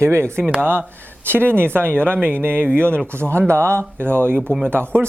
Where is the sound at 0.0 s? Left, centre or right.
Right.